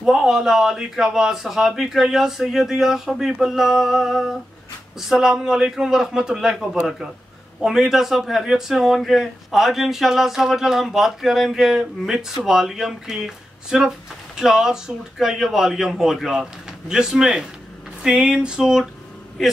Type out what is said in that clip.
व अला आलिका व सहाबिका या सय्यदी या हबीब अल्लाह। अस्सलामु अलैकुम व रहमतुल्लाहि व बरकातुहू। उम्मीद है सब खैरियत से होंगे। आज इंशाअल्लाह हम बात करेंगे मिक्स वॉल्यूम की। सिर्फ 4 सूट का ये वॉल्यूम होगा, जिसमें 3 सूट।